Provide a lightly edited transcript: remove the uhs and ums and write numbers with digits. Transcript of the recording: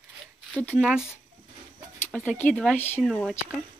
Тут у нас ось такі два щіночка.